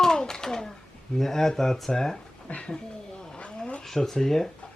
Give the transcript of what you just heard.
Не ета, а це. Що це є?